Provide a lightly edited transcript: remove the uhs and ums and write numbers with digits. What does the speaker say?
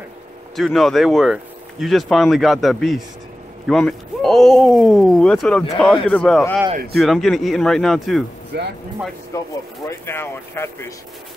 Dude, no, they were. You just finally got that beast. You want me? Oh, that's what I'm talking about. Nice. Dude, I'm getting eaten right now too. Zach, we might just double up right now on catfish.